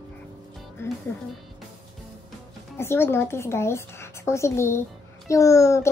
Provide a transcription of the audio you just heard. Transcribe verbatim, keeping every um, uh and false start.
As you would notice guys, supposedly, yung